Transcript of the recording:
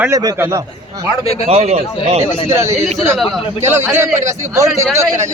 ಮಾಡ್ಲೇಬೇಕಲ್ಲ. ಮಾಡ್ಬೇಕಂತ. ಹೌದು. ಕೆಲವು ಬೋರ್ಡ್.